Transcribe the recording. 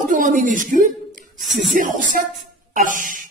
De la minuscule, c'est 0,7 H.